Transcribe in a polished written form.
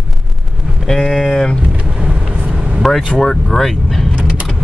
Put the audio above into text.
And brakes work great.